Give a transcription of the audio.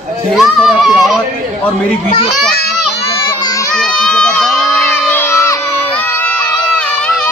ढेर सारा प्यार और मेरी वीडियो को अपने friends and family में शेयर कीजिएगा। बाय।